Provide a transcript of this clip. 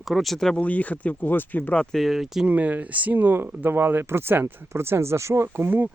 Коротше, треба було їхати в колгоспі брати кіньми сіно, давали процент. Процент за що, кому.